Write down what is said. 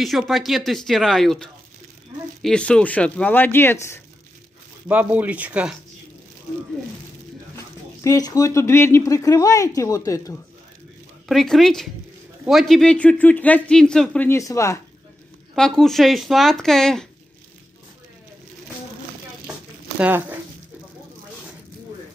Еще пакеты стирают и сушат. Молодец, бабулечка. Печку эту дверь не прикрываете, вот эту? Прикрыть? Вот тебе чуть-чуть гостинцев принесла. Покушаешь сладкое. Так.